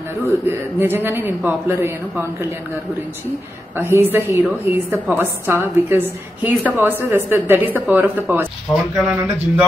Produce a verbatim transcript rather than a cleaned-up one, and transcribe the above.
అన్నారు. నిజంగానే నేను పాపులర్ అయ్యాను పవన్ కళ్యాణ్ గారి గురించి. He is the hero, he is the power star, because he is the power star, that is the power of the power. Pawan Kalyan అంటే జిందా.